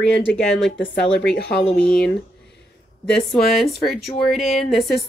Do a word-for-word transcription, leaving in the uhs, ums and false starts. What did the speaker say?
Brand again, like the Celebrate Halloween. This one's for Jordan. This is